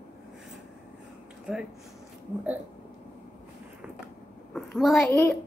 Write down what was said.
Will I eat?